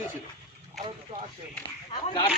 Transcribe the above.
আরো দুটো আছে।